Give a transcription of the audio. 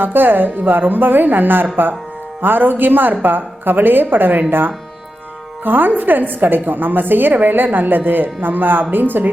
இவ ரொம்பவே நன்னா இருப்பா, ஆரோக்கியமாக இருப்பா, கவலையே பட வேண்டாம். கான்ஃபிடன்ஸ் கிடைக்கும், நம்ம செய்கிற வேலை நல்லது நம்ம அப்படின்னு சொல்லி.